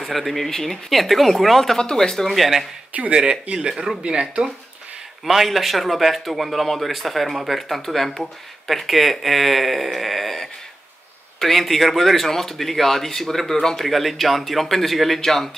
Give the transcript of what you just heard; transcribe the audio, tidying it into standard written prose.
Sarà dei miei vicini. Niente, comunque una volta fatto questo conviene chiudere il rubinetto, mai lasciarlo aperto quando la moto resta ferma per tanto tempo, perché praticamente i carburatori sono molto delicati, si potrebbero rompere i galleggianti, rompendosi i galleggianti.